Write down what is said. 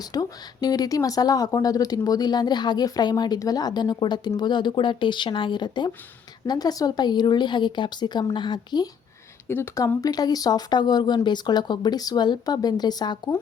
ನೀವು ಈ ರೀತಿ ಮಸಾಲ ಹಾಕೊಂಡಾದರೂ ತಿನ್ಬೋದು, ಇಲ್ಲಾಂದರೆ ಹಾಗೆ ಫ್ರೈ ಮಾಡಿದ್ವಲ್ಲ ಅದನ್ನು ಕೂಡ ತಿನ್ಬೋದು, ಅದು ಕೂಡ ಟೇಸ್ಟ್ ಚೆನ್ನಾಗಿರುತ್ತೆ. ನಂತರ ಸ್ವಲ್ಪ ಈರುಳ್ಳಿ ಹಾಗೆ ಕ್ಯಾಪ್ಸಿಕಮ್ನ ಹಾಕಿ ಇದು ಕಂಪ್ಲೀಟಾಗಿ ಸಾಫ್ಟ್ ಆಗೋವರೆಗೂ ಒಂದು ಬೇಯಿಸ್ಕೊಳ್ಳೋಕೆ ಹೋಗ್ಬಿಡಿ, ಸ್ವಲ್ಪ ಬೆಂದರೆ ಸಾಕು.